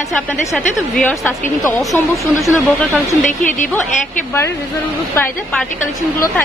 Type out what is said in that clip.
আছে আপনাদের সাথে। তো ভিউয়ার্স, আজকে কিন্তু অসম্ভব সুন্দর সুন্দর বোরকার কালেকশন দেখিয়ে দিব, একেবারে রিজনেবল প্রাইসে পার্টি কালেকশনগুলো।